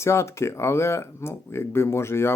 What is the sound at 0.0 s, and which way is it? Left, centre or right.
Speech, left.